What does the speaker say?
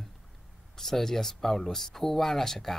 เซอร์เจียส เปาลุส ผู้ว่าราชกา